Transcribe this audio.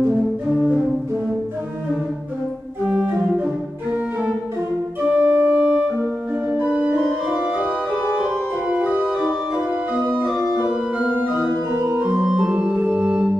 (no speech)